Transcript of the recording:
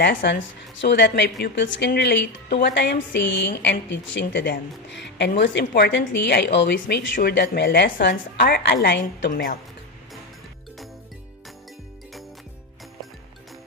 Lessons so that my pupils can relate to what I am saying and teaching to them. And most importantly, I always make sure that my lessons are aligned to MELC.